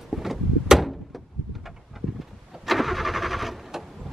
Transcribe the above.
(no speech)